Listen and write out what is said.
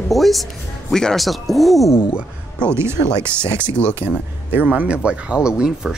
Boys, we got ourselves, ooh, bro, these are like sexy looking. They remind me of like Halloween for